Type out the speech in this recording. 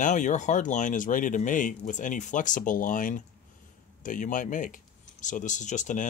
Now your hardline is ready to mate with any flexible line that you might make. So this is just an